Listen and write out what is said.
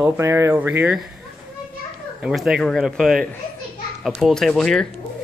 Open area over here, and we're thinking we're going to put a pool table here.